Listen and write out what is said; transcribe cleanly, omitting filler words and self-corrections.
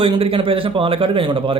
പോയിക്കൊണ്ടിരിക്കുകയാണ്. ഇപ്പോൾ ഏകദേശം പാലക്കാട് കഴിഞ്ഞുകൊണ്ട്.